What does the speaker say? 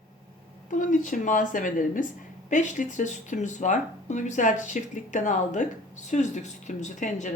Bunun için malzemelerimiz: 5 litre sütümüz var. Bunu güzelce çiftlikten aldık. Süzdük sütümüzü tencerede.